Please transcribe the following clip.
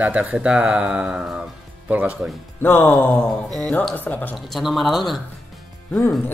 La tarjeta Paul Gascoigne. No, no, esta la paso. Echando a Maradona.